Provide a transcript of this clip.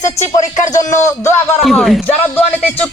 SSC পরীক্ষার জন্য দোয়া করা হয়। যারা দোয়া নিতে ইচ্ছুক।